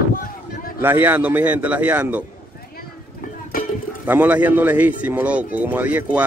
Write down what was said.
Lajeando, mi gente, lajeando. Estamos lajeando lejísimo, loco, como a 10 cuadras.